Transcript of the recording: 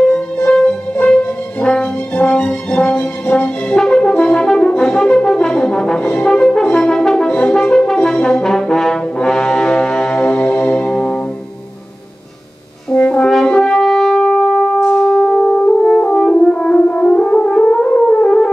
(no speech)